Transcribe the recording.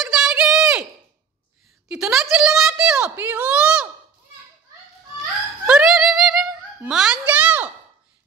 जाएगी। कितना चिल्लवाती हो पीहू। अरे अरे अरे, मान जाओ।